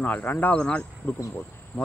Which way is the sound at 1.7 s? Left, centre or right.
Left.